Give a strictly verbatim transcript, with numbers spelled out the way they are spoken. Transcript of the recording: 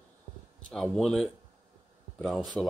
I want it, but I don't feel